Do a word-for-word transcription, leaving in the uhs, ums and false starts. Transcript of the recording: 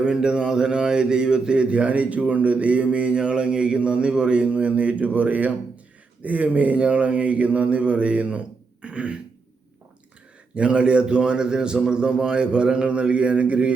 വിളവിന്റെ നാഥനായ ദൈവത്തെ ധ്യാനിച്ചുകൊണ്ട് ദൈവമേ, ഞങ്ങളങ്ങേക്ക് നന്ദി പറയുന്നു എന്ന് ഏറ്റു പറയാം. ദൈവമേ, ഞങ്ങളങ്ങേക്ക് നന്ദി പറയുന്നു. ഞങ്ങളുടെ അധ്വാനത്തിന് സമൃദ്ധമായ ഫലങ്ങൾ നൽകി അനുഗ്രഹിച്ചു.